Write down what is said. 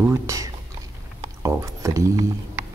Root of 3.